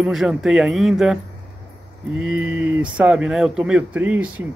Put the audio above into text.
Eu não jantei ainda e sabe, né? Eu tô meio triste em